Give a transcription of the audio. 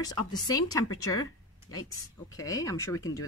Of the same temperature. Yikes. Okay, I'm sure we can do